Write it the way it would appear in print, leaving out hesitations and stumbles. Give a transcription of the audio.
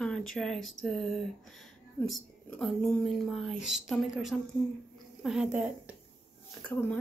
Contrast to illumine my stomach or something. I had that a couple months.